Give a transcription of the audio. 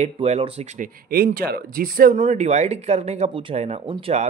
8, 12 और 16, इन चारों जिससे उन्होंने डिवाइड करने का पूछा है ना, उन चारों।